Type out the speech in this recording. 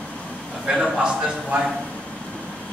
A fellow pastor's wife.